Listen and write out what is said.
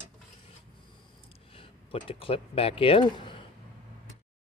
Put the clip back in.